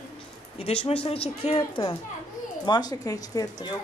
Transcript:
E deixa eu mostrar a etiqueta. Mostra aqui a etiqueta. Eu